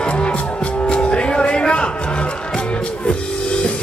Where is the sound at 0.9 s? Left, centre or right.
Left.